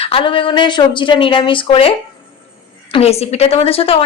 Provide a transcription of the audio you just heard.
আলু বেগুনের সবজিটা নিরামিষ করে রেসিপিটা তোমাদের সাথে।